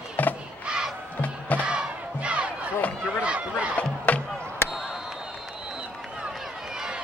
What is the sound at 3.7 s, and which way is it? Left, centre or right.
Music, centre.